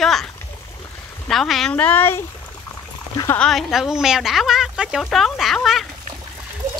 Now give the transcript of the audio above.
Chưa? Đầu hàng đi. Rồi, đợi con mèo đã quá, có chỗ trốn đã quá.